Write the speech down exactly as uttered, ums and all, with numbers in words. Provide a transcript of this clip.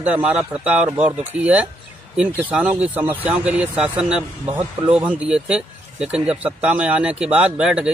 दर मारा फिरता और बहुत दुखी है। इन किसानों की समस्याओं के लिए शासन ने बहुत प्रलोभन दिए थे, लेकिन जब सत्ता में आने के बाद बैठ गई।